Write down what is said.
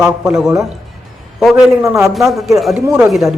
ಫಲಗಳು. ಓಕೆ, ಇಲ್ಲಿಗೆ ನಾನು 14ಕ್ಕೆ 13 ಆಗಿದೆ.